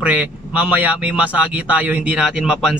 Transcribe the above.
Mamaya may masagi tayo hindi natin mapansin.